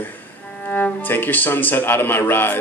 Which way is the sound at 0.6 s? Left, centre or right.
Centre.